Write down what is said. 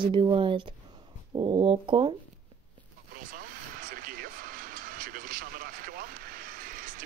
Забивает Локо. Сергеев через Рушана Рафикова.